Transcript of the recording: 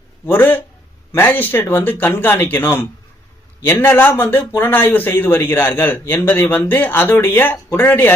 ஒரு மேஜிஸ்ட்ரேட் வந்து கண்காணிக்கணும். என்னெல்லாம் வந்து புலனாய்வு செய்து வருகிறார்கள் என்பதை வந்து அதோடைய உடனடி.